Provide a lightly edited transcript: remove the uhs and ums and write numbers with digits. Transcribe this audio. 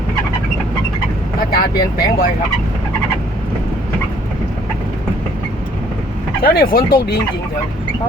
อากาศเปลี่ยนแปลงบ่อยครับ แถวนี้ฝนตกดีจริงๆแถวนี้